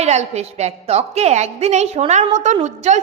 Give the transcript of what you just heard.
Viral face pack ত্বককে একদিনেই সোনার মতন উজ্জ্বল।